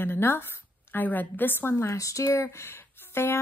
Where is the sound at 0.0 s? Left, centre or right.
Left.